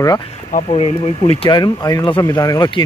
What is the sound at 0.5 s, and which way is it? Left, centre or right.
Speech, left.